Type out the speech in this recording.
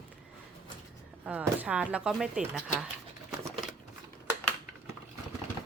ชาร์จแล้วก็ไม่ติดนะคะ